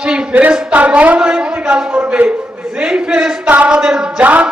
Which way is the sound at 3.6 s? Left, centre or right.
Centre.